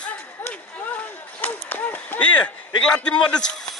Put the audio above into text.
Hier, ik laat die modders.